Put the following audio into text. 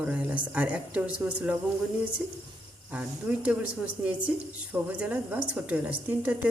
এলাচ, আর 1 টেবিল চামচ লবঙ্গ নিয়েছি, আর 2 টেবিল চামচ নিয়েছি সবুজ এলাচ বা ছোটো এলাচ। 3টা।